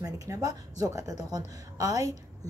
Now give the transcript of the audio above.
იქნება ზოგადად, ოღონდ I.